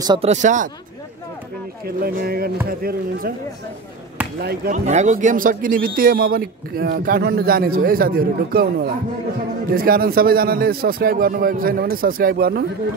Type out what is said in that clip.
17-7। खेललाई माया गर्ने साथीहरू हुनुहुन्छ, लाइक गर्नु। यहाँको गेम सकिने बित्तिकै म पनि काठमाडौँ जानेछु है साथीहरू, ढुक्क हुनु होला। त्यसकारण सबैजनाले सब्सक्राइब गर्नुभएको छैन भने सब्सक्राइब गर्नु।